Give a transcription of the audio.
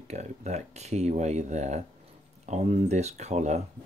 Go that keyway there on this collar.